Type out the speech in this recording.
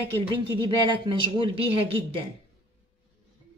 البنت دي بالك مشغول بيها جدا.